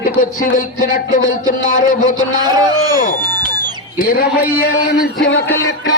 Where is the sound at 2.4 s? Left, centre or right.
Centre.